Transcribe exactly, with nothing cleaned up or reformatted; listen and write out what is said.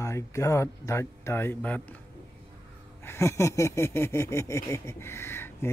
My God ដាច់ដៃបាត់។